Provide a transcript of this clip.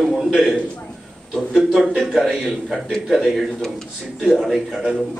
உண்டு. தொட்டு தொட்டு கரையில் கட்டுக்கதை எழுதும் சிட்டு அலை கடலும்.